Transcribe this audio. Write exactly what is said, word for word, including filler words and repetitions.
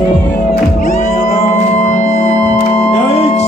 Ja üks.